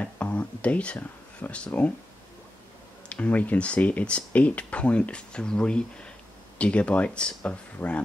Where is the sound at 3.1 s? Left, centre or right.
Left.